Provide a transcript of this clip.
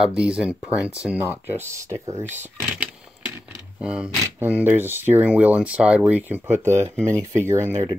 Have these in prints and not just stickers. And there's a steering wheel inside where you can put the minifigure in there to